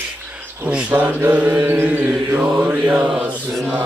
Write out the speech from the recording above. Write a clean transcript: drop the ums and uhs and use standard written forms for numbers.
Kuşlar dönüyor yasına.